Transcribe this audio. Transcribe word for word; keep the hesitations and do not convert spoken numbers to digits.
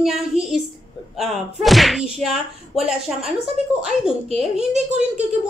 Niya, he is uh, from Malaysia, wala siyang ano, sabi ko, I don't care. Hindi ko rin kikibo.